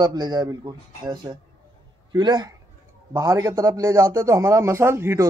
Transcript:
तरफ ले जाए, बिल्कुल ऐसे, क्यों ले बाहर के तरफ ले जाते तो हमारा मसल हिट होता।